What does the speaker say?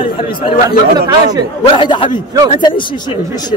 حبيبي اسمعني، واحد واحد يا حبيبي، انت ليش شيعي؟ ليش؟